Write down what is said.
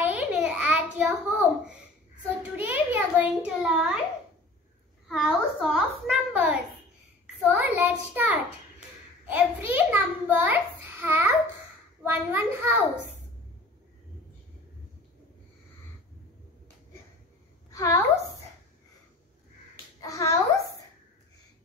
At your home. So today we are going to learn house of numbers. So let's start. Every numbers have one house. House, house.